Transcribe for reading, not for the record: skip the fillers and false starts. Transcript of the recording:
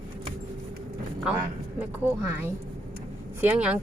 เอาแมคโครหาย เสียงหยัง